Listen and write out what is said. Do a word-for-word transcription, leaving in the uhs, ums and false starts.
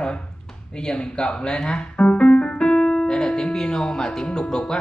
Rồi bây giờ mình cộng lên ha. Đây là tiếng piano mà tiếng đục đục á.